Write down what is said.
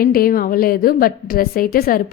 ఏం అవ్వలేదు, but dress అయితే సరిపోయింది.